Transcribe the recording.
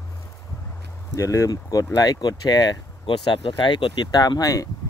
อย่าลืมกดไลค์กดแชร์กด Subscribe กดติดตามให้